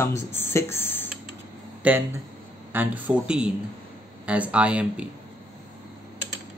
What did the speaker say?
Sums 6, 10 and 14 as IMP.